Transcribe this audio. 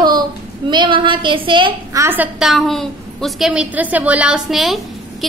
हो, मैं वहां कैसे आ सकता हूँ? उसके मित्र से बोला उसने कि।